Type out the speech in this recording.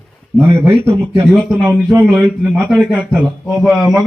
ನನಗೆ ರೈತರು ಮುಖ್ಯ. ಇವತ್ತು ನಾವು ನಿಜವಾಗ್ಲೂ ಹೇಳ್ತೀನಿ, ಮಾತಾಡಕ್ಕೆ ಆಗ್ತಾ ಇಲ್ಲ. ಒಬ್ಬ ಮಗ.